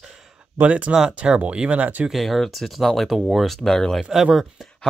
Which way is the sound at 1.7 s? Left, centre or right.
Right.